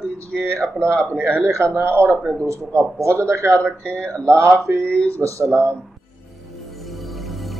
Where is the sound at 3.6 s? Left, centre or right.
Left.